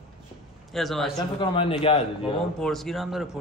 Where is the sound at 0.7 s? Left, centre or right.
Centre.